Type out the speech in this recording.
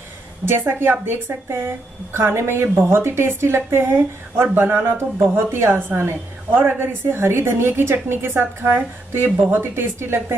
जैसा कि आप देख सकते हैं, खाने में ये बहुत ही टेस्टी लगते हैं और बनाना तो बहुत ही आसान है। और अगर इसे हरी धनिया की चटनी के साथ खाएं तो ये बहुत ही टेस्टी लगते हैं।